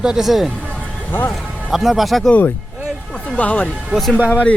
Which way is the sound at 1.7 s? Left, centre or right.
Centre.